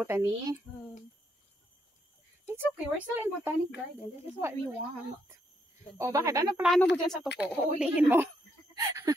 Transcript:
Botany? It's okay. We're still in Botanic Garden. This is what we want. Oh, bakit? Ano plano mo dyan sa tuko? Huhulihin mo.